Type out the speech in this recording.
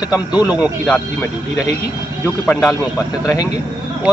से कम 2 लोगों की रात्रि में ड्यूटी रहेगी जो कि पंडाल में उपस्थित रहेंगे। और।